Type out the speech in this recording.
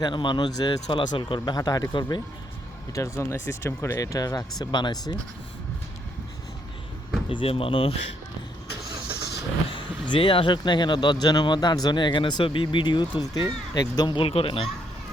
এখানে মানুষ যে চলাচল করবে, হাঁটাহাঁটি করবে, এটার জন্য সিস্টেম করে এটা রাখছে, বানাইছে। এই যে মানুষ যে আসুক না কেন, 10 জনের মধ্যে 8 জনে এখানে ছবি ভিডিও তুলতে একদম ভুল করে না।